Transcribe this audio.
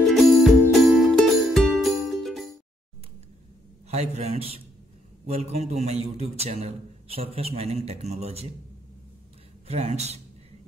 Hi friends, welcome to my YouTube channel Surface Mining Technology. Friends,